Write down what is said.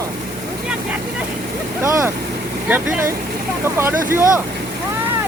હા, ઘેરથી નહીં તો પાડોશી હો.